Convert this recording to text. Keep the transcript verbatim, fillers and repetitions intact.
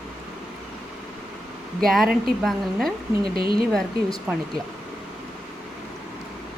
Guarantee பேங்கிள்ங்க. நீங்கள் daily வேர்க்கு use பண்ணிக்கலாம்.